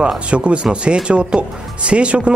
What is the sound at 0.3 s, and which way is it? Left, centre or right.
Speech, centre.